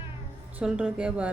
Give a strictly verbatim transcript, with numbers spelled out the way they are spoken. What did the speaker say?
சொல்கிறக்கே.